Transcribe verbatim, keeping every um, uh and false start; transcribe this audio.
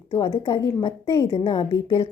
ಅದಕ್ಕಾಗಿ ಮತ್ತೆ ಇದನ್ನು B P L.